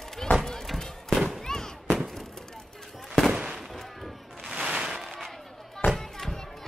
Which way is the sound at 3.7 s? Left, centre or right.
Centre.